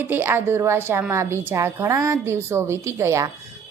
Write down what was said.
રીતે આ દુર્વાસામાં બીજા ઘણા દિવસો વીતી ગયા.